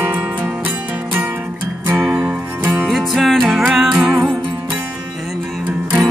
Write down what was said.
You turn around and you.